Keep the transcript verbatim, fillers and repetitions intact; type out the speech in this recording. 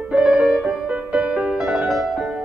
(no speech)